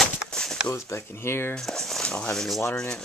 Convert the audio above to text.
That goes back in here. I don't have any water in it.